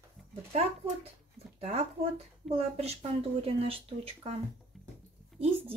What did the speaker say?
Вот так вот была пришпандорена штучка. И здесь.